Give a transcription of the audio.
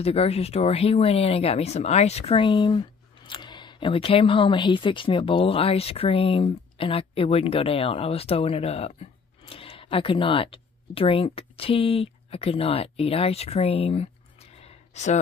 The grocery store, he went in and got me some ice cream. And we came home and he fixed me a bowl of ice cream, and it wouldn't go down. I was throwing it up. I could not drink tea. I could not eat ice cream. So